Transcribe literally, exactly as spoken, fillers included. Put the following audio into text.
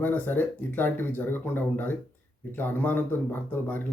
ఏమైనా సరే ఇట్లాంటివి జరగకుండా ఉండాలి. ఇట్లా అనుమానంతో భర్తలు భార్యలు.